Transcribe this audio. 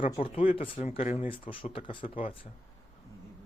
Рапортуєте своїм керівництву, що така ситуація?